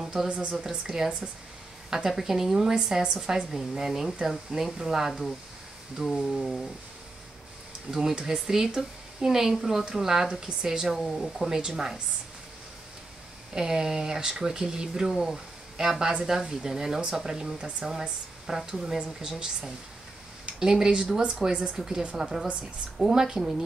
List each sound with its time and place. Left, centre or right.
0.3 s speech: right; by 2.7 s centre
2.7 s speech: right
6.3 s a sound: centre
7.9 s speech: centre
13.5 s speech: centre
18.7 s speech: centre
22.1 s speech: centre